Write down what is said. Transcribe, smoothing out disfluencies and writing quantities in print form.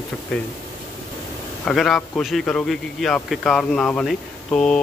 सकते हैं। अगर आप कोशिश करोगे कि आपके कार ना बने तो।